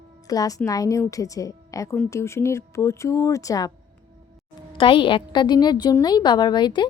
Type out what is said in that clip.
Class 9-এ উঠেছে, এখন টিউশনির প্রচুর চাপ, তাই একটা দিনের জন্যই বাবার বাড়িতে।